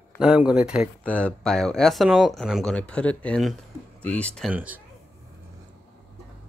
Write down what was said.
Now I'm going to take the bioethanol and I'm going to put it in these tins.